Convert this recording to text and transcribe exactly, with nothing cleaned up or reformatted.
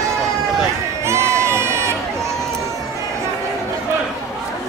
Guardate.